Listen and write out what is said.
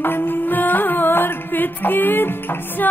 النار بتكيد.